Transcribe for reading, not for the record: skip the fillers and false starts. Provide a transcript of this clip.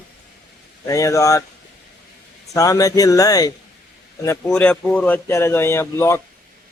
અહીંયા તો આ સામેથી લઈ અને પૂરેપૂરું અત્યારે જો અહીંયા બ્લોક.